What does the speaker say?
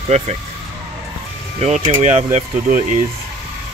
Perfect. The only thing we have left to do is